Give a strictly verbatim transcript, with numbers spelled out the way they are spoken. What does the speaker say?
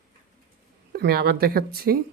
আমি আবার দেখাচ্ছি।